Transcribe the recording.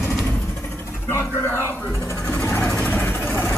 Not gonna happen.